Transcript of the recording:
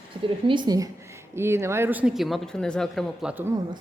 Чотирьохмісні і немає рушників, мабуть, вони за окрему плату. Ну, у нас.